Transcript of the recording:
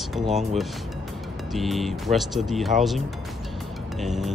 Along with the rest of the housing. And